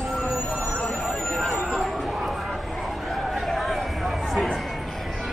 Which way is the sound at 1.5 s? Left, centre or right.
Centre.